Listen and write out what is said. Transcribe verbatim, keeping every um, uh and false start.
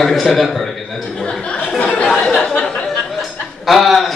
Not gonna try that part again, that didn't work. Uh,